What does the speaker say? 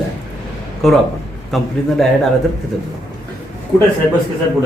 करू आपण. कंपनीतनं डायरेक्ट आलं तर तिथं. कुठे साहेब, बस कसं पुढे?